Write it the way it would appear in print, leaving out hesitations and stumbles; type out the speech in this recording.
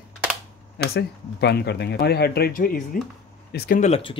ऐसे बंद कर देंगे। हमारी हार्ड ड्राइव जो ईजिली इसके अंदर लग चुकी है।